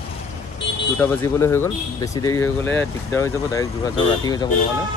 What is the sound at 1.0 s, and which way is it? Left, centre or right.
Speech, centre.